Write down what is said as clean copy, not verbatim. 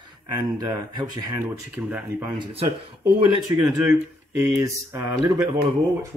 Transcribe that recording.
and helps you handle a chicken without any bones in it. So all we're literally going to do is a little bit of olive oil, which